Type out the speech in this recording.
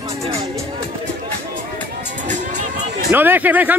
No dejes, Benjamín.